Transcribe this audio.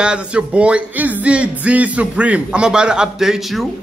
Guys, it's your boy Izzy D Supreme. I'm about to update you.